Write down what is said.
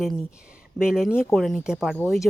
বেলে নিয়ে করে নিতে পারবো। ওই যে।